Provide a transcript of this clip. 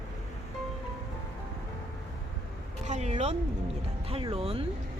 탈론입니다. 탈론.